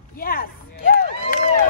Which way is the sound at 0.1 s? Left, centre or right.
Left.